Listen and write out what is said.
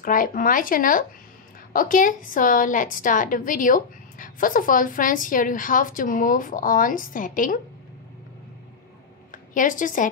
Subscribe my channel. Okay, so let's start the video. First of all friends, here you have to move on setting. Here's the setting.